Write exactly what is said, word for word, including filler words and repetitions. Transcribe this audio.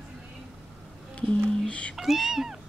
קשקושת.